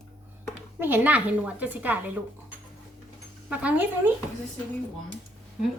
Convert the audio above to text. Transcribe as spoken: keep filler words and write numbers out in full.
ไม่เห็นหน้าเห็นหนวดเจสสิก้าเลยลูก มาทางนี้ทางนี้ Is this the new one?